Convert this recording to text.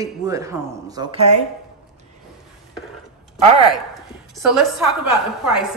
Fleetwood Homes, okay? All right, so let's talk about the price.